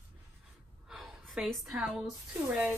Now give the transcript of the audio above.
Face towels, 2 red.